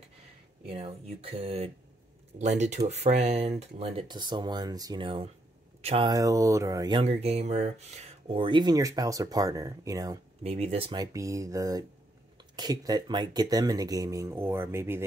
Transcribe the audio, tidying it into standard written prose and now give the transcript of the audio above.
You know, you could lend it to a friend, lend it to someone's, you know, child or a younger gamer, or even your spouse or partner. You know, maybe this might be the kick that might get them into gaming, or maybe